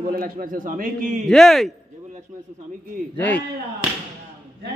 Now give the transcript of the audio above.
బోలే లక్ష్మీ స్వామికి జై. జై బోలే లక్ష్మీ స్వామికి జై.